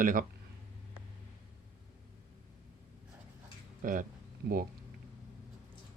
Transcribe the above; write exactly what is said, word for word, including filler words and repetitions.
เลยครับ แปดบวก